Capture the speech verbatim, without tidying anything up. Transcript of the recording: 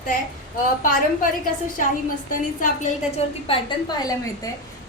आहे. अ, पारंपरिक असं शाही मस्तानीचं आपल्याला त्याच्यावरती पॅटर्न पाहायला मिळतंय.